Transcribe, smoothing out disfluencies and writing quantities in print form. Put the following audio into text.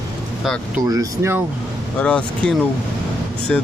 Так, тоже сняв, раз кинув, все.